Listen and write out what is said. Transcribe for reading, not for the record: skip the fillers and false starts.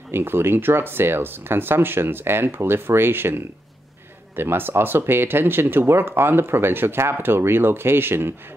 Including drug sales, consumptions, and proliferation. They must also pay attention to work on the provincial capital relocation.